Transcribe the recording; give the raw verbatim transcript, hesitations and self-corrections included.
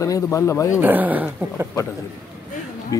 නේද බල්ලා බය වුණා. අප්පට සිරි.